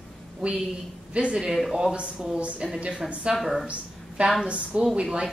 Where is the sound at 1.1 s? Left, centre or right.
Right.